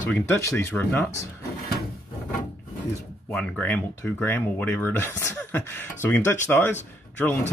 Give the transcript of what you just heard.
So we can ditch these rivnuts. There's 1 gram or 2 gram or whatever it is. So we can ditch those, drill into